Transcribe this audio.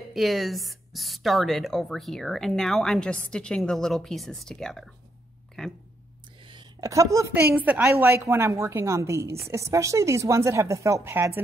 Is started over here, and now I'm just stitching the little pieces together, okay? A couple of things that I like when I'm working on these, especially these ones that have the felt pads in.